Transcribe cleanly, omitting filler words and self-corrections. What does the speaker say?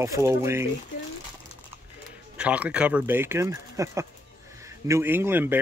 Buffalo wing. Bacon. Chocolate covered bacon. New England.